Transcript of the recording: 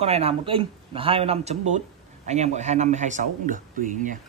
Con này là 1 inch là 25.4, anh em gọi 25 26 cũng được, tùy anh em.